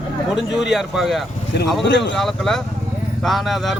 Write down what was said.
கொடுஞ்சூரியா இருப்பாங்க. அவங்களே ஒரு காலத்தில் தான.